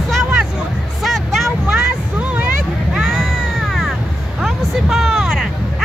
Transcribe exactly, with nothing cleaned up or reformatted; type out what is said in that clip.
Só o azul, só dá o mar azul, hein? Ah, vamos embora!